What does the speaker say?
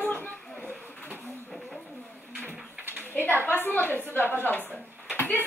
Можно. Итак, посмотрим сюда, пожалуйста. Все.